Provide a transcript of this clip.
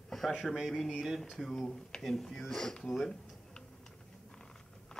Pressure may be needed to infuse the fluid.